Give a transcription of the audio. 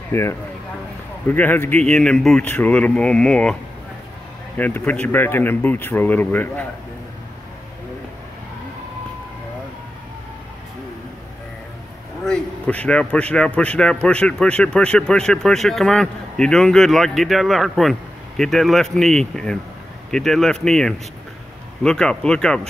Yeah. We're going to have to get you in them boots for a little more. I have to put you back in them boots for a little bit. 1, 2, and 3. Push it out, push it out, push it out, push it, push it, push it, push it, push it. Come on. You're doing good, Luck. Get that left one. Get that left knee in. Get that left knee in. Look up, look up.